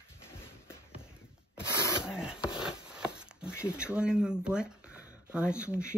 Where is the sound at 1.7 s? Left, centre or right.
Centre.